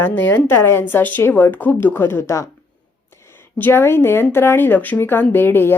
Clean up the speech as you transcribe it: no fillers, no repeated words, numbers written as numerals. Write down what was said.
नयनतारा यांचा शेवट खूप दुःखद होता. ज्यावेळी नयनतारा आणि लक्ष्मीकांत बेर्डे या.